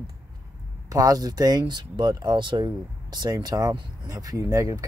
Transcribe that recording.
Positive things, but also at the same time, a few negative.